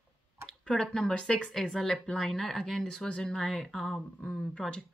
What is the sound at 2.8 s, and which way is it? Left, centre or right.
Speech, left.